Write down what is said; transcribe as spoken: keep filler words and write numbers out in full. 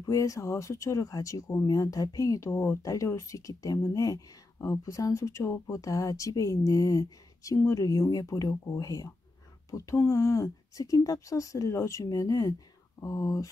외부에서 수초를 가지고 오면 달팽이도 딸려올 수 있기 때문에 어, 부산 수초보다 집에 있는 식물을 이용해 보려고 해요. 보통은 스킨답서스를 넣어주면은 어,